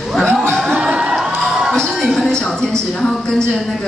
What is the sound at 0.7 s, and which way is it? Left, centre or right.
Crowd, right.